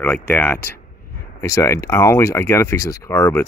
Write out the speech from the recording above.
Like that. Like I said, I gotta fix this car, but